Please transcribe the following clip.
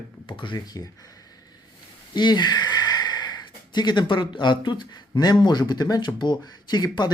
Покажу, як є. І тільки температура, а тут не може бути менше, бо тільки падає.